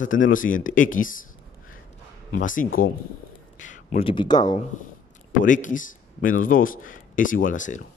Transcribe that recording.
A tener lo siguiente: x más 5 multiplicado por x menos 2 es igual a 0.